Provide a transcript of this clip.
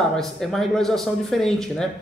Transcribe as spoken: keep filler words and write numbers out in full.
Mas é uma regularização diferente, né?